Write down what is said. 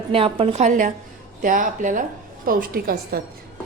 आपण खाल्ल्या त्या आपल्याला पौष्टिक असतात.